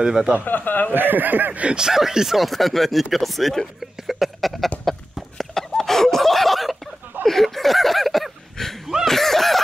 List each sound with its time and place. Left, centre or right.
0.0 s speech: centre
0.5 s speech: left
0.9 s speech: right
1.8 s speech: centre
4.1 s a sound: centre